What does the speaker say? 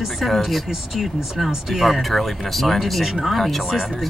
To 70 of his students last They've year. arbitrarily been assigned the same Indonesian army patch of land. There's